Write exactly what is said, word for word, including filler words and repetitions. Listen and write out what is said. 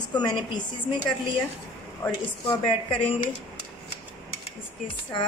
इसको मैंने पीसीज में कर लिया और इसको अब ऐड करेंगे इसके साथ।